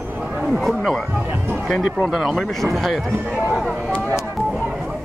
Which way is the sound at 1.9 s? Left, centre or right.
Centre.